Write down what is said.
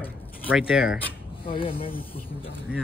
Right there. Oh yeah, maybe push me down. Yeah.